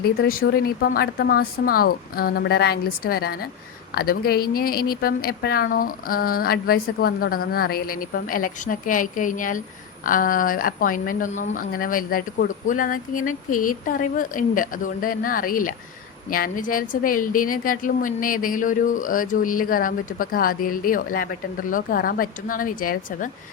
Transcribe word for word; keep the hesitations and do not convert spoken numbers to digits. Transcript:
D Thrissur ഇനിയിപ്പം അടുത്ത മാസം ആവും ആ, നമ്മുടെ റാങ്ക് ലിസ്റ്റ് വരാൻ. അതും കഴിഞ്ഞ് ഇനിയിപ്പം എപ്പോഴാണോ അഡ്വൈസൊക്കെ വന്ന് തുടങ്ങുന്നത് അറിയില്ല. ഇനിയിപ്പം എലക്ഷനൊക്കെ ആയിക്കഴിഞ്ഞാൽ അപ്പോയിൻമെന്റ് ഒന്നും അങ്ങനെ വലുതായിട്ട് കൊടുക്കൂല എന്നൊക്കെ ഇങ്ങനെ കേട്ടറിവ് ഉണ്ട്. അതുകൊണ്ട് തന്നെ അറിയില്ല. ഞാൻ വിചാരിച്ചത് എൽ ഡിനെക്കാട്ടിലും മുന്നേ ഏതെങ്കിലും ഒരു ജോലിയിൽ കയറാൻ പറ്റും, ഇപ്പോൾ ഖാദി എൽ ഡിയോ ലാബ് അറ്റൻഡറിലോ കയറാൻ പറ്റും എന്നാണ് വിചാരിച്ചത്.